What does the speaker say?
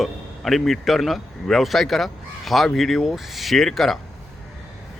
आणि मीटरनं व्यवसाय करा. हा व्हिडिओ शेअर करा.